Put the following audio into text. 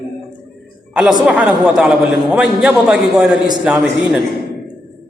আল্লাহ সুবহানাহু ওয়া তাআলা বললেন, ওমান ইয়াবতাগি গায়রাল ইসলামি দীনান।